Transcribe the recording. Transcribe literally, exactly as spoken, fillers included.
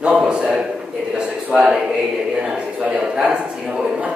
No por ser heterosexuales, gays, lesbianas, bisexuales o trans, sino porque no.